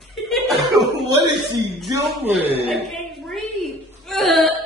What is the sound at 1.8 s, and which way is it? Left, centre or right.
Speech, centre.